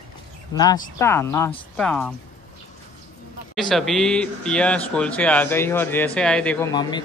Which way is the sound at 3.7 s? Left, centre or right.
Centre.